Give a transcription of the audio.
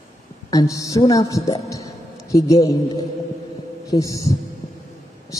And soon after that, he gained his